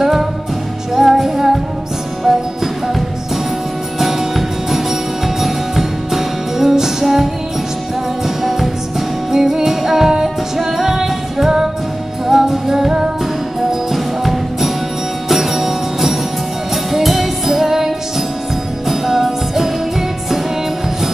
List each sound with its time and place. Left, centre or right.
0.0 s music: centre
4.0 s music: centre
9.3 s music: centre